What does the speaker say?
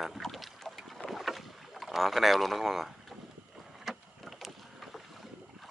Đó, cái neo luôn đó các mọi người.